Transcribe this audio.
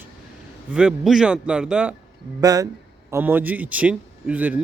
Ve bu jantlarda ben amacı için üzerinde.